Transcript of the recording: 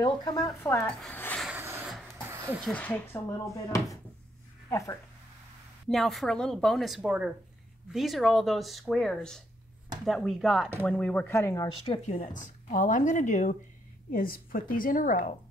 Will come out flat. It just takes a little bit of effort. Now for a little bonus border. These are all those squares that we got when we were cutting our strip units. All I'm going to do is put these in a row.